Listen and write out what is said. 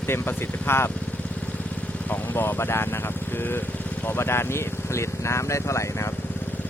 เต็มประสิทธิภาพ ของบ่อบาดาลนะครับ คือบ่อบาดาลนี้ผลิตน้ำได้เท่าไหร่นะครับ